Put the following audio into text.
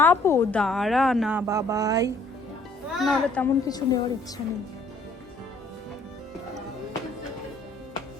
আপু দাঁড়া না বাবাই, নাহলে তেমন কিছু নেওয়ার ইচ্ছা নেই।